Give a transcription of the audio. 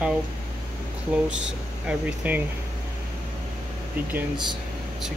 How close everything begins to